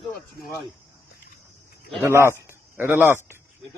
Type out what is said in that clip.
এটা লাস্ট, এটা লাস্ট।